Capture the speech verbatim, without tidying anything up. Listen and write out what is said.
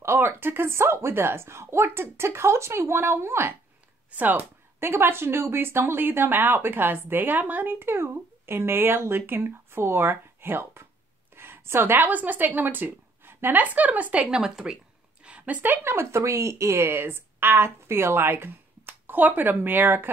or to consult with us or to, to coach me one-on-one. So think about your newbies. Don't leave them out because they got money too and they are looking for help. So that was mistake number two. Now let's go to mistake number three. Mistake number three is, I feel like corporate America.